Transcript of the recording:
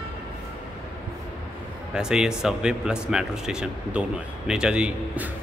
वैसे ये Subway plus metro station दोनों है। नेताजी।